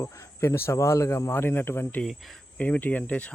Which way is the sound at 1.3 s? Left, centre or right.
Left.